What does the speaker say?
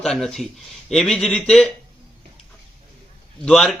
નથી. એવી જ રીતે દ્વારકા.